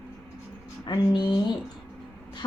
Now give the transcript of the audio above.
อันนี้